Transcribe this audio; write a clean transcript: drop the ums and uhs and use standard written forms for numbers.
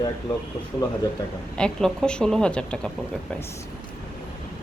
1,16,000 টাকা। 1,16,000 টাকা পড়বে প্রাইস।